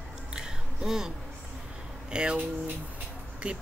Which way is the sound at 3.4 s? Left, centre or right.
Right.